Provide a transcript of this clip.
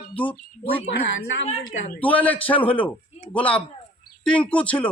দু ইলেকশন হলো, গোলাপ টিঙ্কু ছিল।